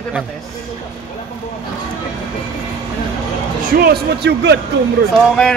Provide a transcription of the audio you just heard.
Show us what you got, comrade. So ngayon.